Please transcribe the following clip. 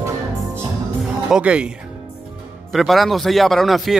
Ok, preparándose ya para una fiesta.